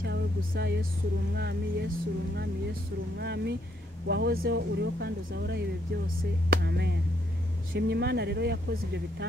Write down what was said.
Cyawe gusa. Yesu uri umwami, Yesu uri umwami, Yesu uri umwami, wahozeho, uriho kandi uzahoraho ibihe byose. Amen. Shimye Imana rero yakoze ibyo.